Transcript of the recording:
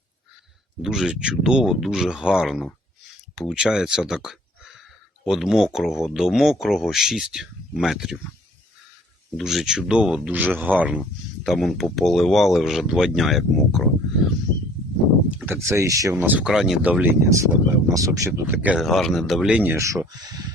Дуже чудово, дуже гарно. Получається так, від мокрого до мокрого 6 метрів. Дуже чудово, дуже гарно. Там он пополивали вже 2 дня, як мокро. Так це ще у нас в крані давлення слабе. У нас взагалі тут таке гарне давлення, що.